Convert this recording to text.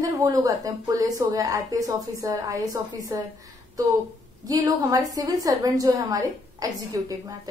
अंदर वो लोग आते हैं, पुलिस हो गया, IPS officer, IAS officer, तो ये लोग हमारे सिविल सर्वेंट जो है हमारे एग्जीक्यूटिव में आते हैं।